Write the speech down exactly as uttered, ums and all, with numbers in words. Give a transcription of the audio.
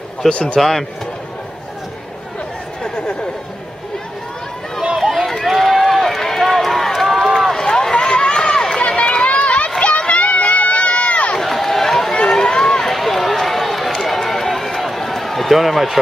Just in time. I don't have my